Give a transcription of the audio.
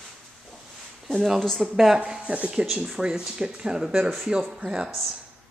And then I'll just look back at the kitchen for you to get kind of a better feel, perhaps.